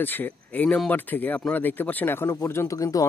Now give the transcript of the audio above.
এই নাম্বার থেকে আপনারা দেখতে পাচ্ছেন এখনো পর্যন্ত কিন্তু।